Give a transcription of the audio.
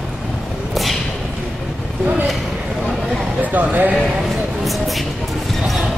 Let's go, Nick.